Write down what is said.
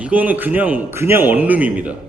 이거는 그냥 원룸입니다.